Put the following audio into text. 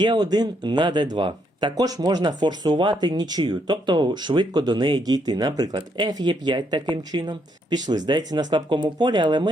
Е1 на D2. Також можна форсувати нічию, тобто швидко до неї дійти. Наприклад, FE5 таким чином. Пішли, здається, на слабкому полі, але ми